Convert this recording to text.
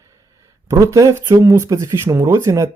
Проте в цьому специфічному році на